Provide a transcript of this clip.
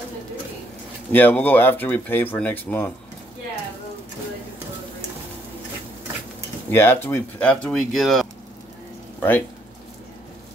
Yeah, we'll go after we pay for next month. Yeah, we'll do like a celebration thing. Yeah, after we get up, right?